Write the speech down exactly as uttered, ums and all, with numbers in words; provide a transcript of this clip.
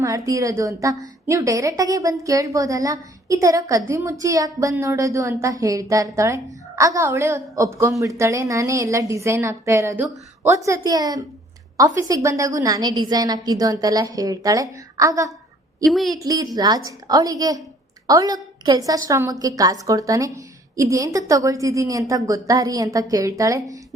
ಮಾಡ್ತಿರೋದು ಅಂತ. ನೀವು ಡೈರೆಕ್ಟಾಗೆ ಬಂದು ಕೇಳ್ಬೋದಲ್ಲ, ಈ ಥರ ಕದ್ದಿ ಮುಚ್ಚಿ ಯಾಕೆ ಬಂದು ನೋಡೋದು ಅಂತ ಹೇಳ್ತಾ ಇರ್ತಾಳೆ. ಆಗ ಅವಳೇ ಒಪ್ಕೊಂಡ್ಬಿಡ್ತಾಳೆ, ನಾನೇ ಎಲ್ಲ ಡಿಸೈನ್ ಹಾಕ್ತಾ ಇರೋದು, ಹೋದ್ ಸತಿ ಆಫೀಸಿಗೆ ಬಂದಾಗೂ ನಾನೇ ಡಿಸೈನ್ ಹಾಕಿದ್ದು ಅಂತೆಲ್ಲ ಹೇಳ್ತಾಳೆ. ಆಗ ಇಮಿಡಿಯೇಟ್ಲಿ ರಾಜ್ ಅವಳಿಗೆ ಅವಳ ಕೆಲಸ ಶ್ರಮಕ್ಕೆ ಕಾಸು ಕೊಡ್ತಾನೆ. ಇದೇಂತಕ್ಕೆ ತಗೊಳ್ತಿದ್ದೀನಿ ಅಂತ ಗೊತ್ತಾರಿ ಅಂತ ಕೇಳ್ತಾಳೆ.